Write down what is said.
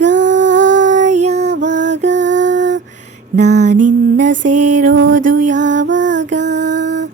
ಯಾವಾಗ ನಾನಿನ್ನ ಸೇರೋದು ಯಾವಾಗ?